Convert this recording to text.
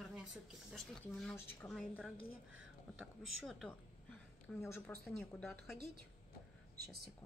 Все-таки подождите немножечко, мои дорогие. Вот так еще, а то мне уже просто некуда отходить. Сейчас, секунду.